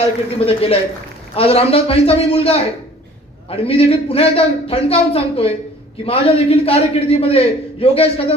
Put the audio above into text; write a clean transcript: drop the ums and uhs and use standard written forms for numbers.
कारकिर्दीमध्ये केलंय. आज रामदास भाईंचा मी मुलगा आहे आणि मी देखील पुन्हा एकदा ठणकावून सांगतोय की माझ्या देखील कारकिर्दीमध्ये योगेश कदम.